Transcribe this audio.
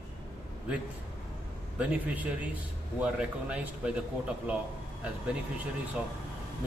With beneficiaries who are recognized by the court of law as beneficiaries of.